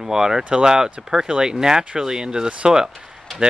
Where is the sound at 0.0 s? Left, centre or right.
Right.